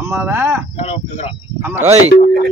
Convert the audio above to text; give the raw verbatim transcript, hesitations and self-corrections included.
அம்மாவை அம்மா. ஏய்.